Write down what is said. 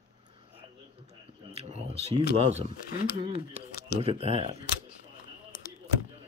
Oh, she loves them. Mm-hmm. Look at that.